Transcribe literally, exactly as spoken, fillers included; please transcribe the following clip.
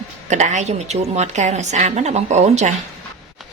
កដាយយកមកជូតមាត់កែវឲ្យស្អាតមកណាបងប្អូនចា។